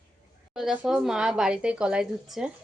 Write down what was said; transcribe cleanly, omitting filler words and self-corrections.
তো দেখো মা বাড়িতেই কলাই ধুচ্ছে।